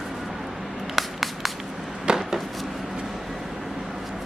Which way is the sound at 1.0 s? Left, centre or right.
Centre.